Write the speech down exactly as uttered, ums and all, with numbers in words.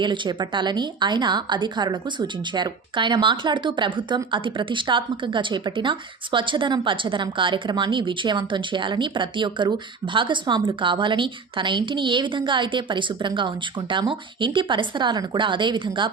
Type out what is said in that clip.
చర్యలు చేపట్టాలని ఆయన అధికారులకు సూచించారు. ఆయన మాట్లాడుతూ ప్రభుత్వం అతి ప్రతిష్టాత్మకంగా చేపట్టిన స్వచ్ఛదనం పచ్చదనం కార్యక్రమాన్ని విజయవంతం చేయాలని ప్రతి ఒక్కరూ భాగస్వాములు కావాలని, తన ఇంటిని ఏ విధంగా అయితే పరిశుభ్రంగా ఉంచుకుంటామో ఇంటి పరిసరాలను కూడా అదే విధంగా.